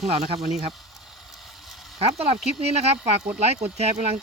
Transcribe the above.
ของเรานะครับวันนี้ครับ ครับสำหรับคลิปนี้นะครับ ฝากกดไลค์กดแชร์เป็นกำลัง